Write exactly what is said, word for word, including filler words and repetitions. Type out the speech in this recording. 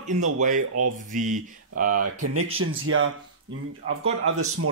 In the way of the uh, connections here, I've got other small